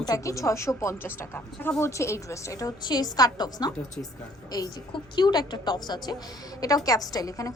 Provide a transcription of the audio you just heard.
কি 650 টাকা। দেখাবো হচ্ছে এই ড্রেসটা, এটা হচ্ছে স্কার্ট টপস না? এটা হচ্ছে স্কার্ট। এই যে খুব কিউট একটা টপস আছে, এটাও ক্যাপ স্টাইল, এখানে।